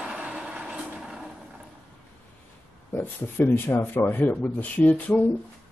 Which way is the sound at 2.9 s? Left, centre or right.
Left.